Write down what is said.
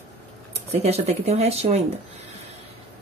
Você que acha até que tem um restinho ainda.